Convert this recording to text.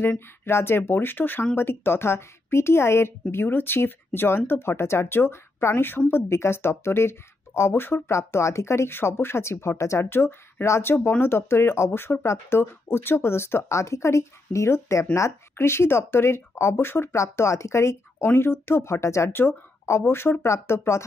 রাজ্যের বরিষ্ঠ সাংবাদিক তথা পিটিআইয়ের ব্যুরো চিফ জয়ন্ত ভট্টাচার্য, প্রাণী সম্পদ বিকাশ দপ্তরের অবসরপ্রাপ্ত আধিকারিক সব্যসাচী ভট্টাচার্য, রাজ্য বন দপ্তরের অবসরপ্রাপ্ত উচ্চপদস্থ আধিকারিক নীরদ দেবনাথ, কৃষি দপ্তরের অবসরপ্রাপ্ত আধিকারিক অনিরুদ্ধ ভট্টাচার্য, অবসরপ্রাপ্ত প্রধান।